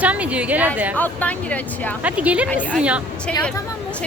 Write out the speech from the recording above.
Videoyu gel hadi. Alttan gir açıya. Hadi gelir misin ya? Çevir. Ya tamam.